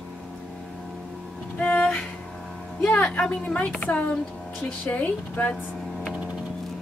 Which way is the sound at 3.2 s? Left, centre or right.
Left.